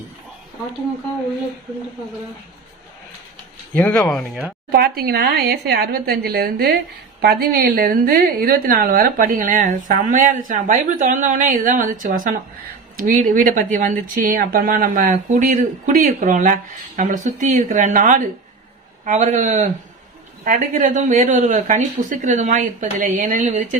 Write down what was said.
காட்டுங்கக்கா, உள்ள பிரிண்ட் பார்க்குறேன். எங்கக்கா வாங்குனீங்க? பார்த்தீங்கன்னா ஏசாயா 65லேருந்து 17லேருந்து 24 வரை படிங்களேன், செம்மையா இருந்துச்சு. நான் பைபிள் திறந்தவொடனே இதுதான் வந்துச்சு வசனம். வீடை பற்றி வந்துச்சு. அப்புறமா நம்ம குடியிருக்கிறோம்ல, நம்மளை சுற்றி இருக்கிற நாடு, அவர்கள் நடுகிறதும் வேறொருவர் கனி புசிக்கிறதுமாய் இருப்பதில்லை, ஏனெனில் விருட்ச.